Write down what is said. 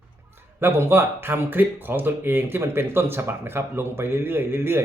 แล้วผมก็ทำคลิปของตนเองที่มันเป็นต้นฉบับนะครับ ลงไปเรื่อยๆเรื่อยๆ